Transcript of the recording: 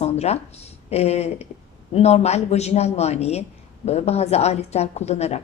Sonra normal vajinal muayeneyi bazı aletler kullanarak.